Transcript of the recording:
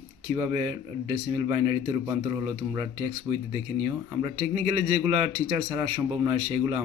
কিভাবে ডেসিমেল বাইনারিতে রূপান্তর হলো তোমরা টেক্সট বইতে দেখে নিও। আমরা টেকনিক্যালি যেগুলো টিচার ছাড়া সম্ভব নয় সেগুলো।